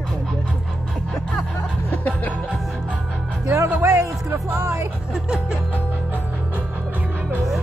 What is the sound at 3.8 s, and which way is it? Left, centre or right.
Music, right.